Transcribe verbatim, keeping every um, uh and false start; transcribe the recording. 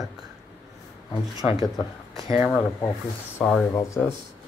I'm just trying to get the camera to focus. Sorry about this.